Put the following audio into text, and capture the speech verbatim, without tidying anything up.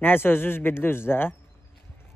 Nəsə özünüz bildiniz də.